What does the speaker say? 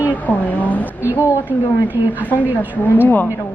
거예요. 이거 같은 경우에 되게 가성비가 좋은 우와. 제품이라고.